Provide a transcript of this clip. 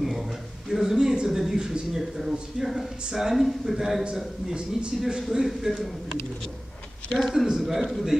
Много. И, разумеется, добившиеся некоторого успеха, сами пытаются уяснить себе, что их к этому привело. Часто называют выдающимися.